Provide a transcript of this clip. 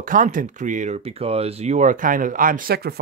Content creator, because you are kind of, I'm sacrificing.